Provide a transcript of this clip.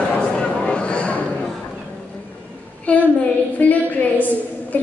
Hail Mary, full of grace, the